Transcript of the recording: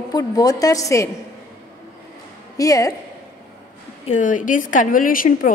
Output both are same. Here it is convolution.